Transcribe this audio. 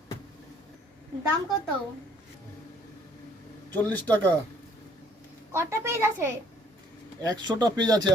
দাম কত? 40 টাকা। কটা পেজ আছে? 100টা পেজ আছে।